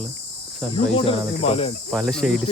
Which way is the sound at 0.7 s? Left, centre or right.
Centre.